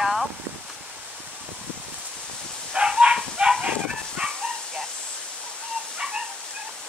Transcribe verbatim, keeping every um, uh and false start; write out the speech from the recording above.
Girl. Yes.